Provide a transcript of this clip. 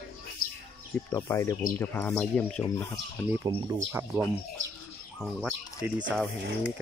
คลิปต่อไปเดี๋ยวผมจะพามาเยี่ยมชมนะครับ วันนี้ผมดูภาพรวม ของวัดเจดีย์ซาวแห่งนี้